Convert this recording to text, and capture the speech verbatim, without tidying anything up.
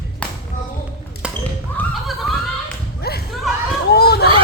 오, 너무.